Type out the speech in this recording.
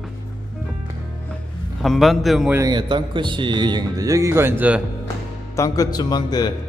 한반도 모양의 땅끝이 인데 여기가 이제 땅끝 전망대.